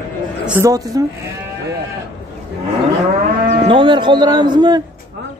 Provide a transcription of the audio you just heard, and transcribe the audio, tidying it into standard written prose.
Sizni otingizmi? Nomer qoldiramizmi?